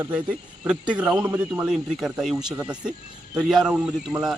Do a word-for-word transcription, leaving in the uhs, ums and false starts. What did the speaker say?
करता येते. प्रत्येक राऊंडमध्ये तुम्हाला एंट्री करता येऊ शकत असते. तर या राऊंडमध्ये तुम्हाला.